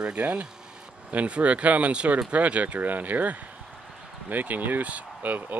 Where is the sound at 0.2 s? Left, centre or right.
Right.